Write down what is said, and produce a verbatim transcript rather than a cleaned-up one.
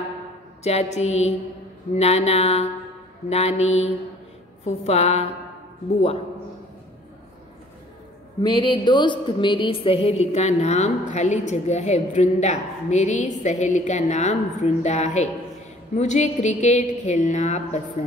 चाची, नाना, नानी, फूफा, बुआ। मेरे दोस्त मेरी सहेली का नाम खाली जगह है वृंदा। मेरी सहेली का नाम वृंदा है। मुझे क्रिकेट खेलना पसंद।